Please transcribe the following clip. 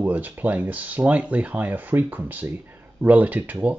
Words playing a slightly higher frequency relative to what